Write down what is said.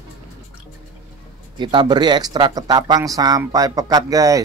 Kita beri ekstrak ketapang sampai pekat guys.